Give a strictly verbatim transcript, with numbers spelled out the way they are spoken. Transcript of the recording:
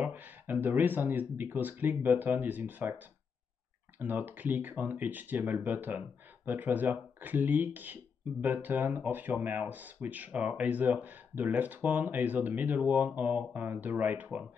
And the reason is because click button is in fact not click on H T M L button, but rather click button of your mouse, which are either the left one, either the middle one, or uh, the right one.